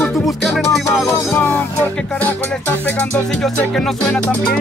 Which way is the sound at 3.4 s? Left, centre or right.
Centre.